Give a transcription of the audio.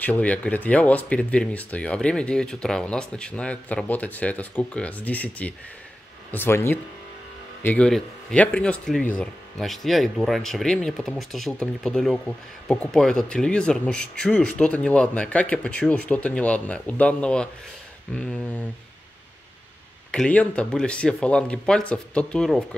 Человек говорит, я у вас перед дверьми стою, а время 9 утра, у нас начинает работать вся эта скука с 10. Звонит и говорит, я принес телевизор. Значит, я иду раньше времени, потому что жил там неподалеку, покупаю этот телевизор, но чую что-то неладное. Как я почуял что-то неладное? У данного клиента были все фаланги пальцев в татуировках.